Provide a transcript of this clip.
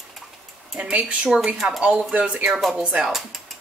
And make sure we have all of those air bubbles out.